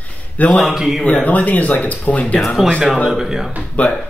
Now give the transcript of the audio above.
The only thing is like it's pulling down. It's pulling down a little bit, yeah. But